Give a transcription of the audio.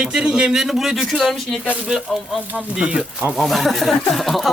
İneklerin yemlerini buraya döküyorlarmış. İnekler de böyle am am ham diye yiyor. Am am am dedi.